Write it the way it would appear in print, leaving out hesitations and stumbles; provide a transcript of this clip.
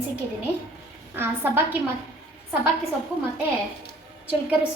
ಸಿಕ್ಕಿದ್ದೀನಿ. ಸಬ್ಬಕ್ಕಿ ಸೊಪ್ಪು ಮತ್ತು ಚುಲ್ಕರಿ.